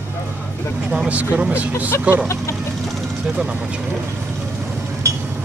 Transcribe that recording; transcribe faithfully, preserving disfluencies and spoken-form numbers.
Tak už máme skoro misku, skoro. Je to namočené.